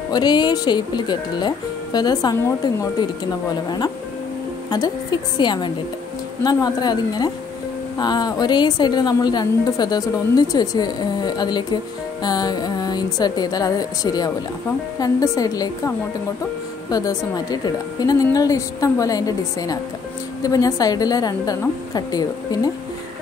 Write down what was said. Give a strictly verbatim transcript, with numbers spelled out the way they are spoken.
ഒരേ ഷേപ്പിൽ കയറ്റില്ലേ, ഫെതേഴ്സ് അങ്ങോട്ടും ഇങ്ങോട്ടും ഇരിക്കുന്ന പോലെ വേണം അത് ഫിക്സ് ചെയ്യാൻ വേണ്ടിയിട്ട്. എന്നാൽ മാത്രമേ അതിങ്ങനെ ഒരേ സൈഡിൽ നമ്മൾ രണ്ട് ഫെതേഴ്സ് കൂടെ ഒന്നിച്ച് വെച്ച് അതിലേക്ക് ഇൻസേർട്ട് ചെയ്താൽ അത് ശരിയാവില്ല. അപ്പം രണ്ട് സൈഡിലേക്ക് അങ്ങോട്ടും ഇങ്ങോട്ടും ഫെതേഴ്സ് മാറ്റിയിട്ടിടുക. പിന്നെ നിങ്ങളുടെ ഇഷ്ടം പോലെ അതിന്റെ ഡിസൈൻ ആക്കുക. ഇതിപ്പോൾ ഞാൻ സൈഡിലെ രണ്ടെണ്ണം കട്ട് ചെയ്തു. പിന്നെ